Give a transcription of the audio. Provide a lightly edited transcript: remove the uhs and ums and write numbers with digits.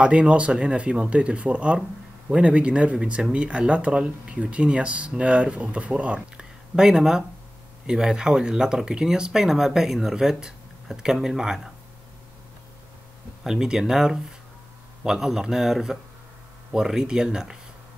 بعدين واصل هنا في منطقة ال forearm، وهنا بيجي nerve بنسميه ال lateral cutaneous nerve of the forearm، بينما يبقى هيتحول إلى lateral cutaneous، بينما باقي ال nerve ات هتكمل معانا ال median nerve وال ulnar nerve وال radial nerve.